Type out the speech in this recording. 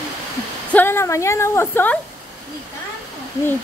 ¿Solo en la mañana hubo sol? Ni tanto. Ni